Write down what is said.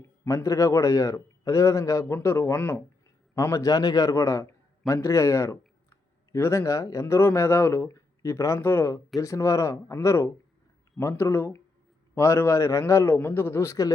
మంత్రిగా కూడా అయ్యారు. అదేవిధంగా గుంటూరు 1 మహమ్మద్ జానీ గారు కూడా మంత్రిగా అయ్యారు. ఈ విధంగా ఎందరో మేధావులు ఈ ప్రాంతంలో గెలిచిన వారు అందరూ మంత్రులు, వారి వారి రంగాల్లో ముందుకు దూసుకెళ్ళే.